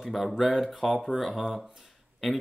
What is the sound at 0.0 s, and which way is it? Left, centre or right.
Speech, centre.